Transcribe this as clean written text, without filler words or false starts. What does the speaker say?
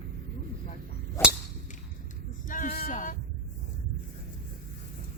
Good shot.